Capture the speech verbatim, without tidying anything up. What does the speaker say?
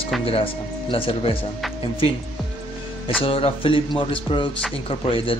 Con grasa, la cerveza, en fin. Es olor a Philip Morris Products Incorporated.